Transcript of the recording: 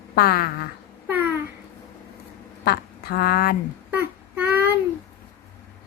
ป่า ป่า ประธาน ประธาน